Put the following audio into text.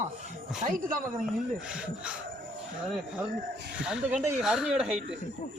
Height தான் பார்க்குறீங்க, நில்லு. அந்த கண்டை ஹரிணியோட ஹைட்டு.